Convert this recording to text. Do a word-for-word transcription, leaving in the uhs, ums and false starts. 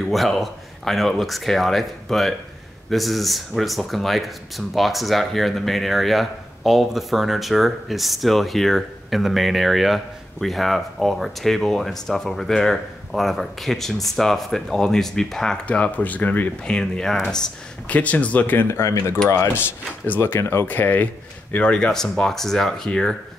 Well. I know it looks chaotic, but this is what it's looking like. Some boxes out here in the main area. All of the furniture is still here in the main area. We have all of our table and stuff over there. A lot of our kitchen stuff that all needs to be packed up, which is gonna be a pain in the ass. Kitchen's looking, or I mean the garage is looking okay. We've already got some boxes out here.